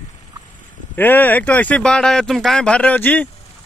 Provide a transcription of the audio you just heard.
ए एक तो ऐसी बाढ़ आया, तुम कहाँ भर रहे हो जी?